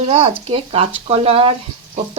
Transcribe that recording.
আজকে কাঁচকলার কোপ্তা।